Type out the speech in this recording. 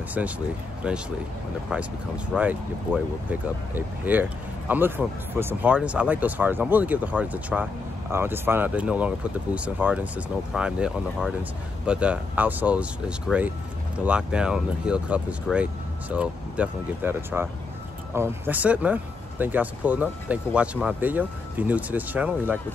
Essentially, eventually, when the price becomes right, your boy will pick up a pair. I'm looking for some Hardens. I like those Hardens. I'm willing to give the Hardens a try. I just found out they no longer put the boost in Hardens. There's no prime knit on the Hardens, but the outsole is great. The lockdown, the heel cup is great. So definitely give that a try. That's it, man. Thank you guys for pulling up. Thank you for watching my video. If you're new to this channel, you like what